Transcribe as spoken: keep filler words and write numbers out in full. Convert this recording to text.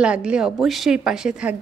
লাগলে অবশ্যই পাশে থাকবে।